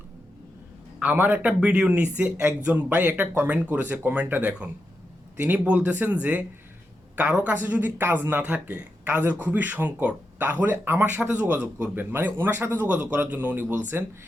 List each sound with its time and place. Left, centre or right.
0.9 s speech: right